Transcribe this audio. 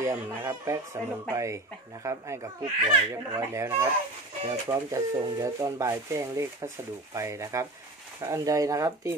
ยมนะครับแพ็คสมุนไพรนะครับให้กับผู้ป่วยเรียบร้อยแล้วนะครับเดี๋ยวพร้อมจะส่งเดี๋ยวตอนบ่ายแจ้งเลขพัสดุไปนะครับถ้าอันใดนะครับที่